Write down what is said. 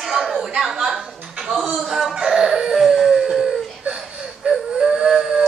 Con ngủ nào con? Có hư không?